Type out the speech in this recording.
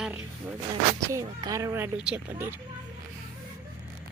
વણવાનું છે, વઘારવાનું છે પનીર.